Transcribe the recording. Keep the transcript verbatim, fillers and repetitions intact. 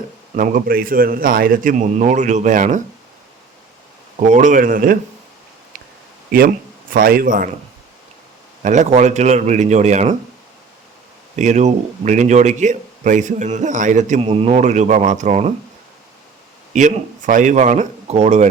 നമുക്ക് പ്രൈസ് വരുന്നത് ആയിരത്തി മുന്നൂറ് രൂപയാണ്. കോഡ് വരുന്നത് എം ഫൈവ് ആണ്. നല്ല ക്വാളിറ്റിയുള്ള ബ്രീഡിംഗ് ജോഡിയാണ്. ഈ ഒരു ബ്രീഡിംഗ് ജോഡിക്ക് പ്രൈസ് വരുന്നത് ആയിരത്തി മുന്നൂറ് രൂപ മാത്രമാണ്. എം ഫൈവ് ആണ് കോഡ് വരുന്നത്.